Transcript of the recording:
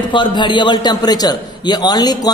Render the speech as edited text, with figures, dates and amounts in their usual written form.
For variable temperature, ये only.